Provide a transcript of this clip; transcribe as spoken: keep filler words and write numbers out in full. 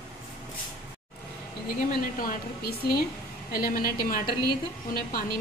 ये देखिए मैंने टमाटर पीस लिए। पहले मैंने टमाटर लिए थे, उन्हें पानी।